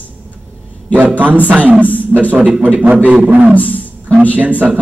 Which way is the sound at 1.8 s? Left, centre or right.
Left.